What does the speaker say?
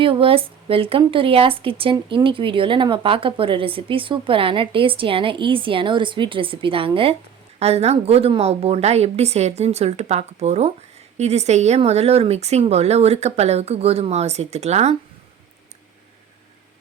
Viewers, welcome to Riyas Kitchen. இன்றைக்கி வீடியோவில் நம்ம பார்க்க போகிற ரெசிபி சூப்பரான, டேஸ்டியான, ஈஸியான ஒரு ஸ்வீட் ரெசிபி தாங்க. அதுதான் கோதுமை மாவு போண்டா எப்படி செய்கிறதுன்னு சொல்லிட்டு பார்க்க போகிறோம். இது செய்ய முதல்ல ஒரு மிக்சிங் பவுலில் ஒரு கப் அளவுக்கு கோதுமை மாவு சேர்த்துக்கலாம்.